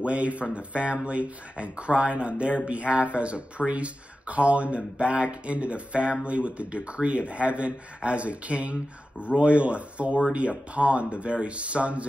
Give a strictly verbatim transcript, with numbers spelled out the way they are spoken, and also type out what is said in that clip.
Away from the family and crying on their behalf as a priest, calling them back into the family with the decree of heaven as a king, royal authority upon the very sons.